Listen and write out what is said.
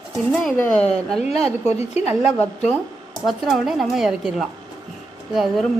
இன்னும் இதை நல்லா அது கொதித்து நல்லா வற்றும். வற்றின உடனே நம்ம இறக்கிடலாம். இது அது வெறும்.